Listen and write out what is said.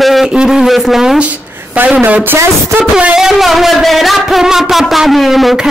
Eating his lunch. But you know, just to play along with it, I put my papa name, okay?